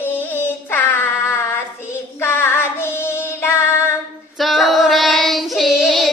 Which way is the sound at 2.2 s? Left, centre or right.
Left.